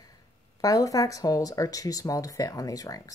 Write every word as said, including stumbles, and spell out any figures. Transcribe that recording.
Filofax holes are too small to fit on these rings.